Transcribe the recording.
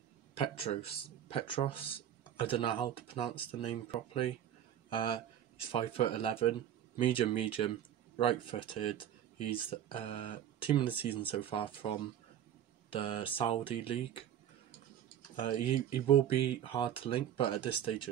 Petros, I don't know how to pronounce the name properly. He's 5'11", medium, medium, right-footed. He's team of the season so far from the Saudi League. He will be hard to link, but at this stage